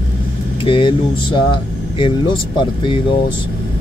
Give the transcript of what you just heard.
que él usa en los partidos.